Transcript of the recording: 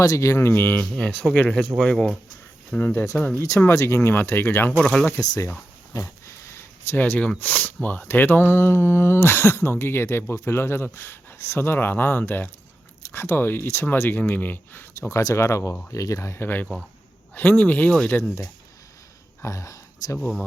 마지기 형님이 소개를 해주고 했는데 저는 이천마지기 형님한테 이걸 양보를 하려고 했어요. 예. 제가 지금 뭐 대동 농기계에 대해 뭐 별로 저는 선호를 안 하는데 하도 이천마지기 형님이 좀 가져가라고 얘기를 해가지고 형님이 해요 이랬는데, 아, 저뭐.